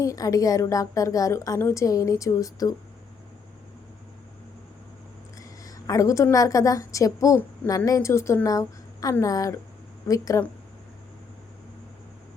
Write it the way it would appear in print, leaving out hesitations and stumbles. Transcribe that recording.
అడిగారు డాక్టర్ గారు అను చేయిని చూస్తూ. అడుగుతున్నారు కదా చెప్పు, నన్నేం చూస్తున్నావ్? అన్నాడు విక్రమ్.